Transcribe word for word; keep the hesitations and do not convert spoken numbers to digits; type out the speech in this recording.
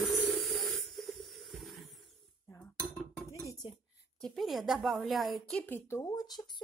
Так, видите? Теперь я добавляю кипяточек.